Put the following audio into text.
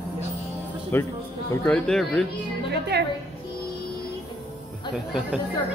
Look right there, Bree. Look right there.